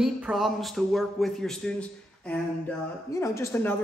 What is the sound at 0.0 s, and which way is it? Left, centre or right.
A man's voice, centre.